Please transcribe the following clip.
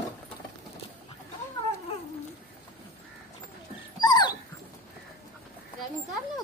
Driving कर लो।